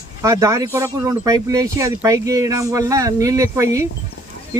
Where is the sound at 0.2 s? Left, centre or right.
Centre.